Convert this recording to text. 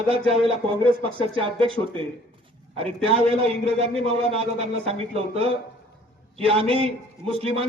आझाद ज्या वेळेला काँग्रेस पक्षाचे अध्यक्ष होते आणि त्यावेळेला इंग्रजांनी मौलाना आझादांना सांगितलं होतं की आम्ही मुस्लिमांना.